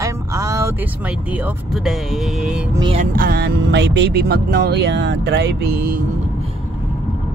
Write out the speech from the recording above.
I'm out. It's my day off today. Me and my baby Magnolia driving.